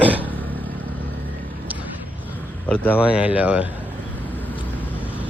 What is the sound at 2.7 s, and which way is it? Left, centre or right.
Speech, centre.